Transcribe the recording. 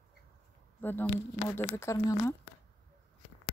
Będą młode wykarmione.